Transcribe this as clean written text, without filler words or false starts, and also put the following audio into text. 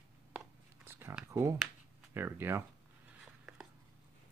It's kind of cool. There we go.